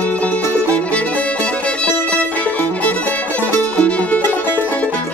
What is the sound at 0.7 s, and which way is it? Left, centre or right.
Music, left.